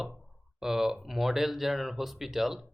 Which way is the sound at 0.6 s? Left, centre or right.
Centre.